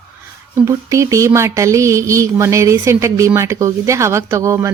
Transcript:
ಬುಟ್ಟಿ ಡಿಮಾರ್ಟಲ್ಲಿ ಈಗ ಮೊನ್ನೆ ರೀಸೆಂಟಾಗಿ ಡಿಮಾರ್ಟ್ಗೆ ಹೋಗಿದ್ದೆ, ಅವಾಗ ತೊಗೊಂಬಂದು.